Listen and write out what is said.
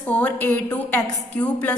4a2x cube.